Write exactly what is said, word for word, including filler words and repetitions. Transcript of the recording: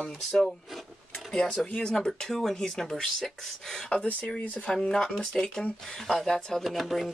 Um, so, yeah, so he is number two and he's number six of the series, if I'm not mistaken. Uh, that's how the numbering